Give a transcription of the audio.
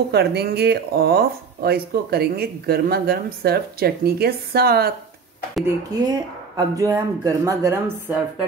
कर देंगे ऑफ और इसको करेंगे गर्मा गर्म सर्व चटनी के साथ। देखिए अब जो है हम गर्मा गर्म सर्व कर।